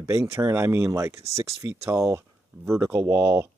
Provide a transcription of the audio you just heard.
Bank turn, I mean like 6 feet tall, vertical wall.